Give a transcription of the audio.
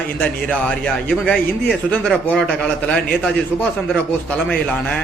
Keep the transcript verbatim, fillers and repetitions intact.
இந்த நீரா ஆர்யா. இவங்க இந்திய சுதந்திர போராட்ட காலத்துல நேதாஜி சுபாஷ் சந்திர போஸ் தலைமையிலான.